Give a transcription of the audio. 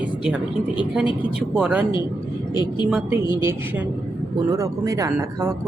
Tasty হবে। কিন্তু এখানে কিছু করার নেই, একটিমাত্র ইন্ডাকশান, কোনো রকমে রান্না খাওয়া।